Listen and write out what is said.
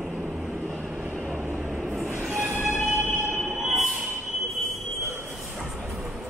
(no speech)